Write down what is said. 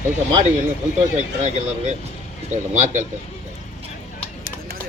ಕೆಲಸ ಮಾಡಿ, ಇನ್ನೂ ಸಂತೋಷವಾಗಿ ಚೆನ್ನಾಗಿ ಎಲ್ಲರೂ ಅಂತ ಹೇಳಿ ಮಾತು ಹೇಳ್ತಾರೆ.